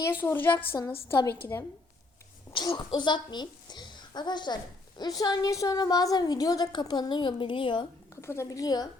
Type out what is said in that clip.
Diye soracaksanız tabii ki de. Çok uzatmayayım. Arkadaşlar, 3 saniye sonra bazen video da kapanıyor biliyor. Kapatabiliyor.